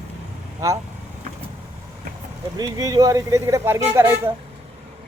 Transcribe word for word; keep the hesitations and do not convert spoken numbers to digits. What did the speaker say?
हा, ब्रिज ब्रिजवर इकडे तिकडे पार्किंग करायचं.